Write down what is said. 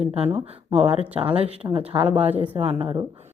తింటాను. మా వారు చాలా ఇష్టంగా చాలా బాగా చేసావు అన్నారు.